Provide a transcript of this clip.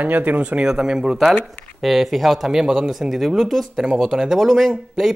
Años, tiene un sonido también brutal. Fijaos también, botón de encendido y Bluetooth, tenemos botones de volumen, play,